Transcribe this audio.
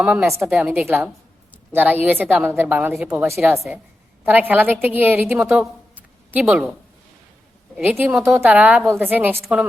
ম্যাচটাতে আমি দেখলাম যারা ইউএসএতে আমাদের বাংলাদেশি প্রবাসীরা আছে, তারা খেলা দেখতে গিয়ে রীতিমতো কি বলবো, রীতিমতো তারা বলতেছে নেক্সট কোনো।